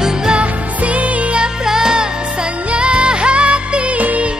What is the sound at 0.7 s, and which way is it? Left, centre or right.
Music, right.